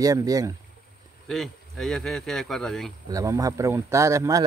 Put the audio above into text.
Bien, bien. Sí, ella sí se acuerda bien. Le vamos a preguntar, es más,